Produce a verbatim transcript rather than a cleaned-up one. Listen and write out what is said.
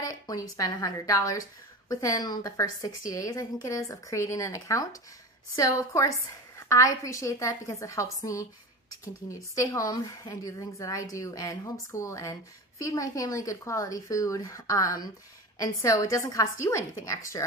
When you spend a hundred dollars within the first sixty days, I think it is, of creating an account. So of course, I appreciate that because it helps me to continue to stay home and do the things that I do and homeschool and feed my family good quality food. Um, and so it doesn't cost you anything extra.